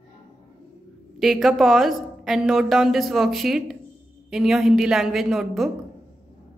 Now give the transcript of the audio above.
Take a pause and note down this worksheet in your Hindi language notebook.